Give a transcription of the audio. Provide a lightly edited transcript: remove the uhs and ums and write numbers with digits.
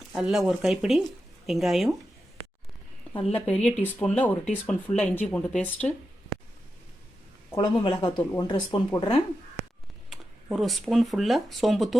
நல்லா ஒரு கைப்பிடி வெங்காயம், நல்லா பெரிய டீஸ்பூனில் ஒரு டீஸ்பூன் ஃபுல்லாக இஞ்சி பூண்டு பேஸ்ட்டு, குழம்பு மிளகாத்தூள் 1.5 ஸ்பூன் போடுறேன். ஒரு ஸ்பூன் ஃபுல்லாக சோம்புத்தூள்.